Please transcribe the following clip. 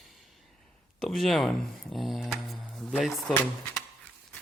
To wziąłem. Bladestorm.